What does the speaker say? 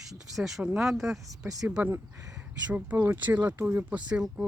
Все, що треба. Спасибо, що отримала ту посилку.